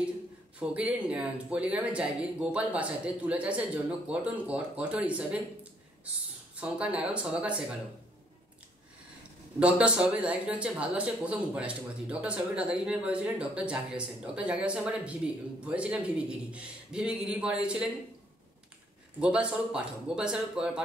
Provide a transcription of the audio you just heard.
ফকিরের পল্লীগ্রামের জায়গির গোপাল বাঁচাতে তুলা চাষের জন্য কটন কর কঠোর হিসাবে শঙ্কর নারায়ণ সভাকার শেখালো। ডক্টর সর্বপল্লী রাধাকৃষ্ণন হচ্ছে ভারতবর্ষের প্রথম উপরাষ্ট্রপতি। ডক্টর সর্বপল্লী রাধাকৃষ্ণনের পরে ছিলেন ডক্টর জাকির হোসেন। ডক্টর জাকির হোসেন পরে হয়েছিলেন ভিভি গিরি। ভিভি গিরির পরে ছিলেন গোপাল স্বরূপ পাঠক। গোপাল স্বরূপ।